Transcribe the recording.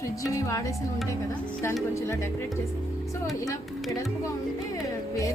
Fridge వాడేసి ఉంటాయి కదా, దాన్ని కొంచెం ఇలా డెకరేట్ చేసి, సో ఇలా వెడల్పుగా ఉంటే.